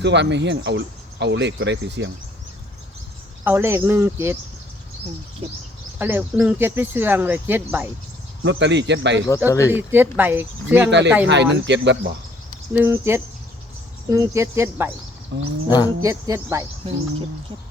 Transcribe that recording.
คือว่าแม่เฮียงเอาเลขตัวใดไปเสี่ยง เอาเลข17 เอาเลข17ไปเสื่องเลยเจ็ดใบ ลอตเตอรี่7ใบ ลอตเตอรี่ เจ็ดใบเสื่อง มีแต่เลขท้าย ใต้หมอน 17เบิดบ่ 17 17 7ใบ 17 7ใบ 17